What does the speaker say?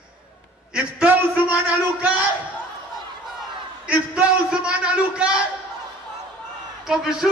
If thousand man a look I, if thousand man a look I, come.